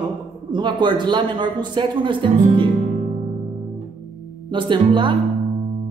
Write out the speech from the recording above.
No acorde de Lá menor com sétima nós temos o quê? Nós temos Lá.